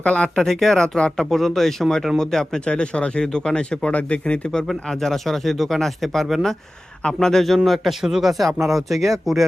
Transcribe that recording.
সকাল 8টা থেকে রাত্র 8টা পর্যন্ত এই সময়টার মধ্যে আপনি চাইলে সরাসরি দোকানে এসে প্রোডাক্ট দেখে নিতে পারবেন। আর যারা সরাসরি দোকানে আসতে পারবেন না, আপনাদের জন্য একটা সুযোগ আছে, আপনারা হচ্ছে গিয়ে কুরিয়ার।